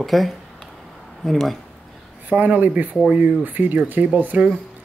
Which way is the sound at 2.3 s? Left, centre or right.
Right.